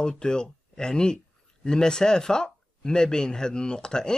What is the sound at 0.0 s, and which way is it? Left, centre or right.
A man's voice, centre.